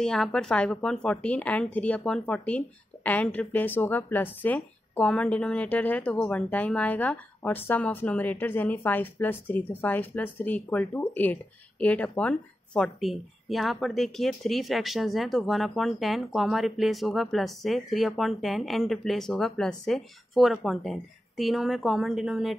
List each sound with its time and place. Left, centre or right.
0.0 s a woman's voice: centre